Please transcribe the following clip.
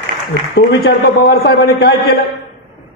तो विचारतो, पवार साहेबांनी काय केलं?